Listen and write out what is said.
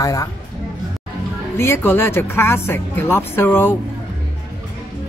啦。呢一個咧就 classic 嘅 lobster roll。